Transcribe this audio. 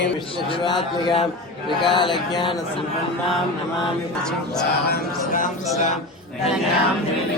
విష్ణుశివాత్మికాం త్రికాలజ్ఞాన సంపన్నాం Namami. Saddam Saddam.